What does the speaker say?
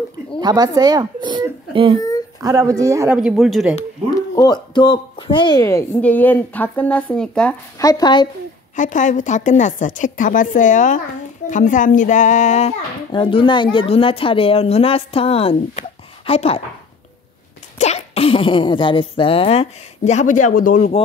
다 봤어요? 예. 할아버지, 할아버지 물 주래. 어, the quail. 이제 얘는 다 끝났으니까 하이파이브, 하이파이브. 다 끝났어. 책 다 봤어요. 감사합니다. 어, 누나 이제 누나 차례예요. 누나's turn. 하이파이브. 짝! 잘했어. 이제 아버지하고 놀고.